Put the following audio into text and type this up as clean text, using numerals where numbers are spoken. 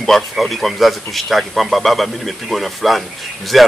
Akarudi kwa mzazi kushtaki kwamba baba, mimi nimepigwa na fulani. Mzee.